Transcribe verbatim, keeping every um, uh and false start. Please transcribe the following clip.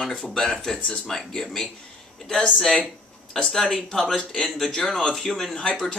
Wonderful benefits this might give me. It does say, a study published in the Journal of Human Hypertension.